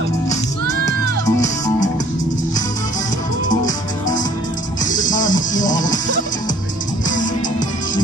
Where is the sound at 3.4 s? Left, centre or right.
Left.